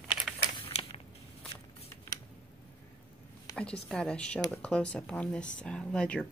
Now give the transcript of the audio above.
I just gotta show the close-up on this ledger.